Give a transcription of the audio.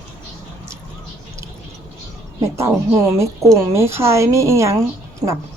มีเต้าหู้ มีกุ้ง มีไข่ มีอิหยังแบบ